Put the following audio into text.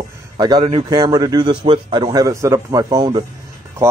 I got a new camera to do this with. I don't have it set up to my phone to clock.